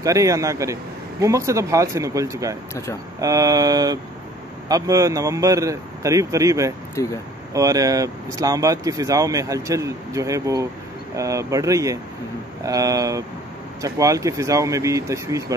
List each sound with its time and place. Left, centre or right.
0.0 s speech: centre
7.0 s speech: centre
7.5 s speech: centre